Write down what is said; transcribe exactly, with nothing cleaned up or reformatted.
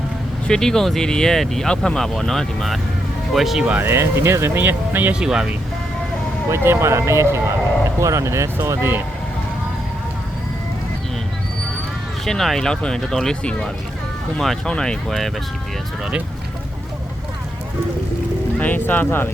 ရွှေတိဂုံစေတီရဲ့ဒီအောက်ဖက်မှာပေါ့နော်ဒီမှာပွဲရှိပါတယ်ဒီနေ့ဆိုနှစ်ရက်နှစ်ရက်ရှိသွားပြီပွဲကျင်းပတာနှစ်ရက်ရှိသွားပြီအခုကတော့နည်းနည်းစောသေးတယ်อืมရှစ်နာရီလောက်ဆိုရင်တော်တော်လေးစည်သွားပြီအခုမှခြောက်နာရီခွဲပဲရှိသေးတယ်ဆိုတော့လေထိုင်းစားစား။